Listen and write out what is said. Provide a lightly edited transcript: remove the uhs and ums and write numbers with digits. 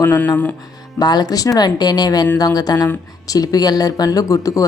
ఉన్నాము. బాలకృష్ణుడు అంటేనే వెన్న దొంగతనం, చిలిపి గల్లరి పనులు గుర్తుకు.